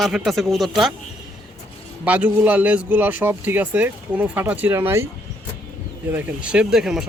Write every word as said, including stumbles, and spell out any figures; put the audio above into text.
Perfect আছে কবুতরটা, বাজুগুলা লেজগুলা সব ঠিক আছে, কোনো ফাটা চিরা নাই। এই দেখেন শেপ দেখেন।